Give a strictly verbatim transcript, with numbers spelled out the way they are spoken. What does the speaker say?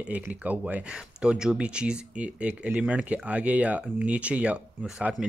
एक लिखा हुआ है। तो जो भी चीज़ एक एलिमेंट के आगे या नीचे या साथ में।